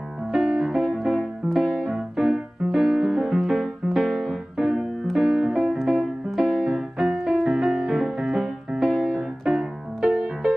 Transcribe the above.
(no speech)